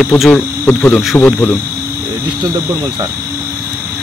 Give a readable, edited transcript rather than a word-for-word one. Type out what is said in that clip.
পুজোর উদ্বোধন, শুভ উদ্বোধন। জিষ্ণু দেববর্মন স্যার।